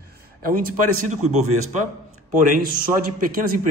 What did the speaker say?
É um índice parecido com o Ibovespa, porém só de pequenas empresas.